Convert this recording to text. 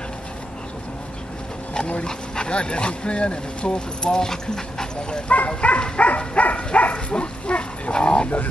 Yeah, that's the plan and the talk with Bob and Keith.